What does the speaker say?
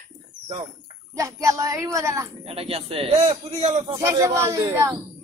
যাও। দেখ গেল এই মজা না। এটা কি আছে? এ কুদি গেল চাচা রে, বল দে। যাও।